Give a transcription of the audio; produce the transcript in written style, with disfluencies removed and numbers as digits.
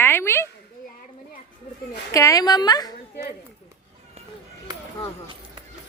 ಕಾಯ್ಮಿ ಕಾಯ್ ಮಮ್ಮ.